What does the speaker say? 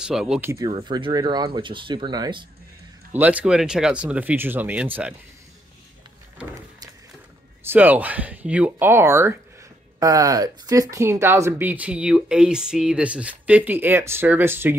So it will keep your refrigerator on, which is super nice. Let's go ahead and check out some of the features on the inside. So you are 15,000 BTU AC. This is 50 amp service, so you